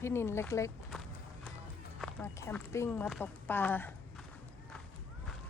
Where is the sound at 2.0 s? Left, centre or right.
Centre.